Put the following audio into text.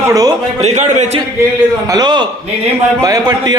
ఇప్పుడు రికార్డు పెంచి హలో నేనేం భయపట్టి.